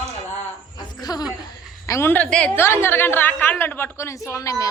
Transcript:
ఉండరు, దూరం జరగండి రా, కాళ్ళు అంటే పట్టుకొని చూడండి మేము.